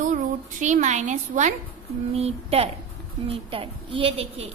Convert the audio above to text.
√3 minus 1 metre। ये देखिए।